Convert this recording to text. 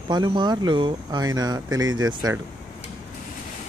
పలుమార్లు ఆయన తెలియజేశాడు.